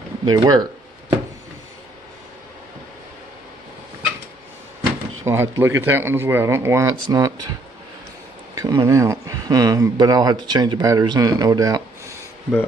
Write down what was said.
They work. So I'll have to look at that one as well. I don't know why it's not coming out, but I'll have to change the batteries in it, no doubt. But